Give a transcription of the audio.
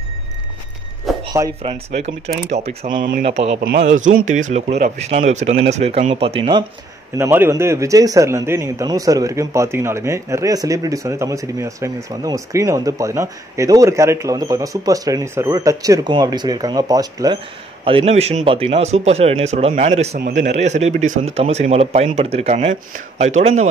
Hi friends, welcome to trending topics. ஆனால் நம்ம என்ன பார்க்க போகிறோம்னா, அதாவது ஜூம் டிவி சொல்லக்கூடிய ஒரு அஃபிஷியலான வெப்சைட் வந்து என்ன சொல்லியிருக்காங்க பார்த்தீங்கன்னா, இந்த மாதிரி வந்து விஜய் சார்லேருந்து நீங்கள் தனுஷ் சார் வரைக்கும் பார்த்தீங்கனாலுமே நிறைய செலிபிரிட்டிஸ் வந்து தமிழ் சினிமா ஸ்ட்ரீமிங்ஸ் வந்து உங்கள் ஸ்க்ரீனை வந்து பார்த்தீங்கன்னா ஏதோ ஒரு கேரக்டரில் வந்து பார்த்தீங்கன்னா சூப்பர் ஸ்டார் ரஜினி சாரோட டச் இருக்கும் அப்படின்னு சொல்லியிருக்காங்க பாஸ்ட்டில். அது என்ன விஷயம்னு பார்த்தீங்கன்னா, சூப்பர் ஸ்டார் ரஜினி சாரோட மேனரிசம் வந்து நிறைய செலிபிரிட்டிஸ் வந்து தமிழ் சினிமாவில் பயன்படுத்தியிருக்காங்க. அது தொடர்ந்து.